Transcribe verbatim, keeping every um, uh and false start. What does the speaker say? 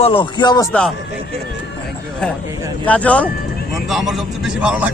বলো কি অবস্থা কাজল? বন্ধু, আমার সবচেয়ে বেশি ভালো।